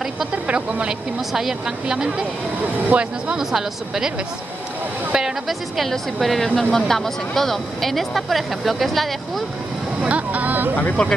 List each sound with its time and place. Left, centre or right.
0.5 s speech: right
2.9 s speech: right
3.3 s speech: centre
5.5 s speech: centre
10.0 s speech: right
11.0 s speech: left